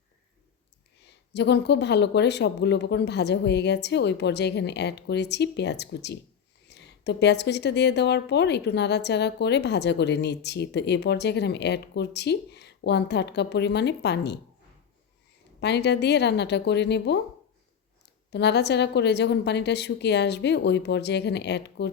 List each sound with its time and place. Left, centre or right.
1.0 s a woman's voice: left
15.6 s a woman's voice: left
18.3 s a woman's voice: left